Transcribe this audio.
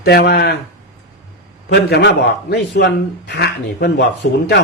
แต่ว่าเพิ่นก็มาบอกในส่วนพระนี่เพิ่นบอก